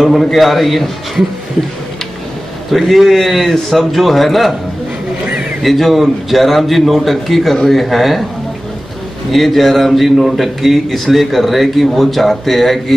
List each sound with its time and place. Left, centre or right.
0.0 s a man's voice: centre
2.7 s a man's voice: centre
5.6 s a man's voice: centre
9.3 s a man's voice: centre